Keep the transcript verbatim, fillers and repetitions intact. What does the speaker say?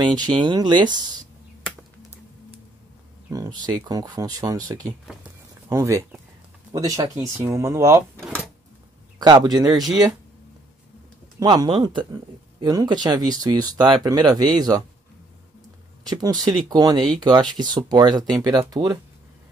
Em inglês. Não sei como que funciona isso aqui. Vamos ver. Vou deixar aqui em cima o manual. Cabo de energia. Uma manta. Eu nunca tinha visto isso, tá? É a primeira vez, ó. Tipo um silicone aí que eu acho que suporta a temperatura.